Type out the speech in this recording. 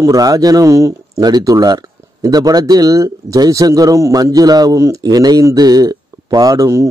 ராஜனும் நடித்துள்ளார். இந்த படத்தில் ஜெய்சங்கரும் மஞ்சுளாவும் இணைந்து பாடும்.